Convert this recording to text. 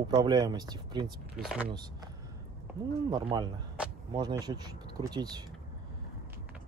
Управляемости, в принципе, плюс-минус, ну, нормально. Можно еще чуть-чуть подкрутить.